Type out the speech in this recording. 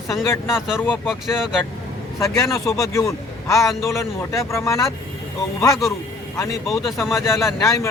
संघटना, सर्व पक्ष, गट सगळ्यांना सोबत घेऊन हा आंदोलन मोठ्या प्रमाणात उभा करू आणि बौद्ध समाजाला न्याय.